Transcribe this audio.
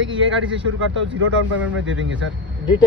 ये गाड़ी से शुरू करता हूँ, 0 डाउन पेमेंट में दे देंगे सर।